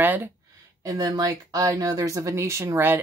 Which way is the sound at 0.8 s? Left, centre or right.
Right.